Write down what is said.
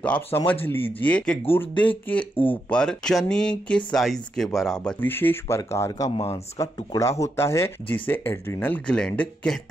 तो आप समझ लीजिए कि गुर्दे के ऊपर चने के साइज के बराबर विशेष प्रकार का मांस का टुकड़ा होता है जिसे एड्रिनल ग्लैंड कहते।